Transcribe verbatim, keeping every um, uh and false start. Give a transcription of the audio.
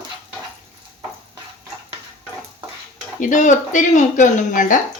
ഇത് ഒത്തിരി മൂക്കൊന്നും വേണ്ട.